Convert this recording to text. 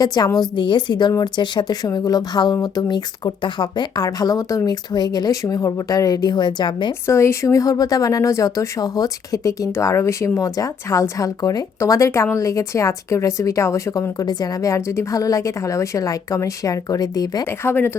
চামচ দিয়ে সিদল মরিচের সাথে সুমিগুলো ভালো মতো মিক্স করতে হবে। আর ভালো মতো মিক্সড হয়ে গেলে সুমি হরবোটা রেডি হয়ে যাবে। সো এই সুমি হরবোটা বানানো যত সহজ, খেতে কিন্তু আরো বেশি মজা, ঝাল ঝাল করে। তোমাদের কেমন লেগেছে আজকের রেসিপিটা অবশ্যই কমেন্ট করে জানাবে। আর যদি ভালো লাগে তাহলে অবশ্যই like, comment, share করে দিবে। দেখা হবে নতুন।